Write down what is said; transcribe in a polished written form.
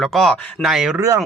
แล้วก็ในเรื่อง